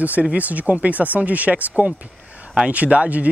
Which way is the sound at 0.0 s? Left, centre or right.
Right.